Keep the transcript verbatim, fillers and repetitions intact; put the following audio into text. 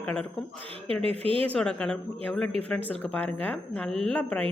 கலருக்கும் என்னுடைய ஃபேஸோட கலருக்கும் எவ்வளோ டிஃப்ரென்ஸ் இருக்குது பாருங்கள். நல்லா பிரைட்.